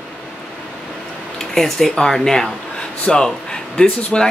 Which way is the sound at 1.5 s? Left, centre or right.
Centre.